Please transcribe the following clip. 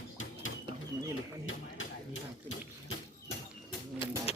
มานี่เลยครับนี่ทางขึ้น